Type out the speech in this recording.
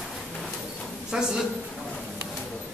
30。